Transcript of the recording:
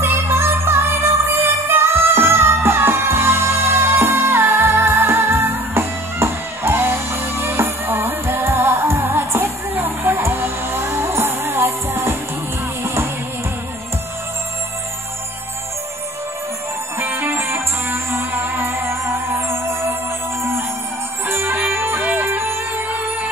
สิเบิดไปโรงเรียนนะ แต่มื้อนี้ขอลาเช็ดน้ำตาใจ